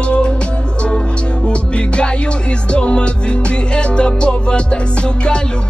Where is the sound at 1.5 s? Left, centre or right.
Left.